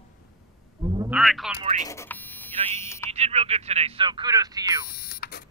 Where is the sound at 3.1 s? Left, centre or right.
Centre.